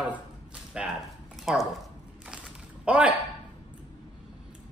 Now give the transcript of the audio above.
That was bad. Horrible. All right.